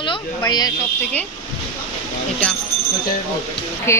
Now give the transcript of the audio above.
হলো ভাইয়ার সব থেকে এটা। ওকে।